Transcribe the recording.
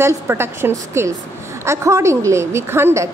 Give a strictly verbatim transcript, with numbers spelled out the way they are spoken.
Self-protection skills. Accordingly, we conduct